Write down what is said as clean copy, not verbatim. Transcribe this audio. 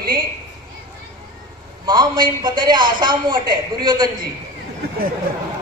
महामहिम पधार्या आसाम अटे दुर्योधन जी।